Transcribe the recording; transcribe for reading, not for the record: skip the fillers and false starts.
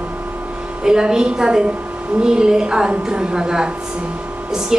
E la vita di mille altre ragazze.